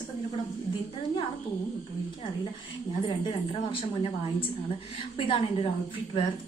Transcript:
ഇതിനെ കൂടെ ഇതിന്റെ തന്നെയാണ് തോന്നുന്നു കേട്ടോ, എനിക്കറിയില്ല. ഞാനത് 2-2.5 വർഷം മുന്നേ വാങ്ങിച്ചതാണ്. അപ്പോൾ ഇതാണ് എന്റെ ഒരു ഔട്ട്ഫിറ്റ് വെയർ.